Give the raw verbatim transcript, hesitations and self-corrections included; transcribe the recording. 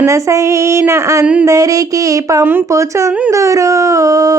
మనసైన అందరికీ పంపుచుందురు.